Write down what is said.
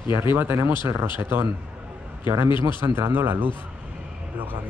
Y arriba tenemos el rosetón, que ahora mismo está entrando la luz.